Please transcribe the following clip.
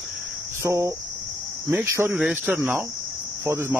So make sure you register now for this.